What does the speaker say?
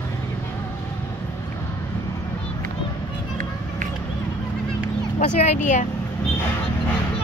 What's your idea?